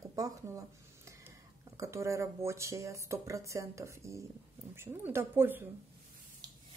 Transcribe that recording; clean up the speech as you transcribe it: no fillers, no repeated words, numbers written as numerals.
Бахнула, которая рабочая, 100%. И, в общем, ну да, пользую.